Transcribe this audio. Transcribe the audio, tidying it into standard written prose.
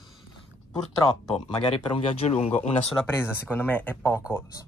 Purtroppo, magari per un viaggio lungo, una sola presa secondo me è poco.